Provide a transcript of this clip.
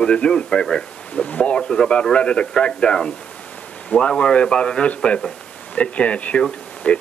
With his newspaper. The boss was about ready to crack down. Why worry about a newspaper? It can't shoot. It